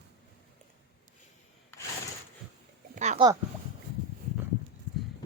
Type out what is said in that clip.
Pa ako.